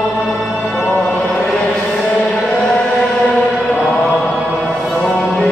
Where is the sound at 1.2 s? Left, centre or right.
Left.